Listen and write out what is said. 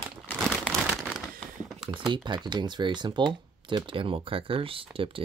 You can see packaging is very simple. Dipped animal crackers dipped